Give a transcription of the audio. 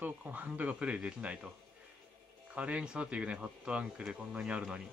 コマンドがプレイできないと。華麗に育っていくね、ファットアンクルこんなにあるのに。